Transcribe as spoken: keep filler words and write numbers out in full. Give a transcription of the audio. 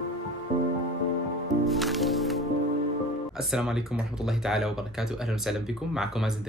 السلام عليكم ورحمة الله تعالى وبركاته، أهلا وسهلا بكم، معكم مازن.